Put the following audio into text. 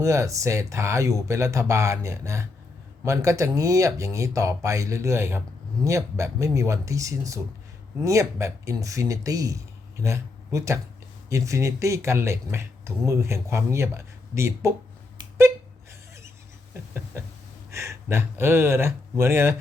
มื่อเศรษฐาอยู่เป็นรัฐบาลเนี่ยนะ มันก็จะเงียบอย่างนี้ต่อไปเรื่อยๆครับ เงียบแบบไม่มีวันที่สิ้นสุด เงียบแบบ infinity นะ รู้จัก Infinity Gauntlet ไหมถุงมือแห่งความเงียบอ่ะ ดีดปุ๊บ ปิ๊ก นะ เออนะ เหมือนกันนะ